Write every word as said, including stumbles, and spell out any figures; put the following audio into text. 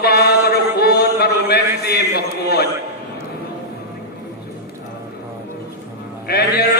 Baru Baru Messi Bakut. And.